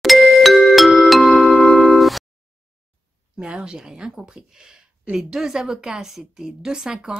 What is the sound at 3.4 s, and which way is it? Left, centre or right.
Speech, centre.